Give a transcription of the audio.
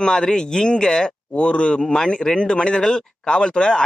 மாதிரி இங்க 2 மனிதர்கள் காவல்துறை.